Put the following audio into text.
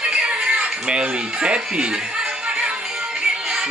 Meli Cepi.